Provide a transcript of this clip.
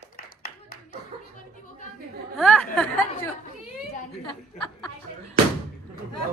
वो जूनियर चटनी बनती वो कहाँ गई?